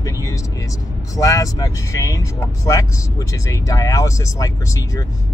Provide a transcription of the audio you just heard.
Been used is plasma exchange, or PLEX, which is a dialysis-like procedure.